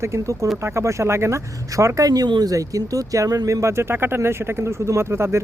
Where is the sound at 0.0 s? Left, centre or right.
Right.